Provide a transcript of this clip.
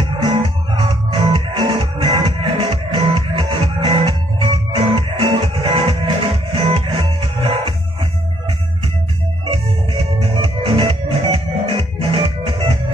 (no speech)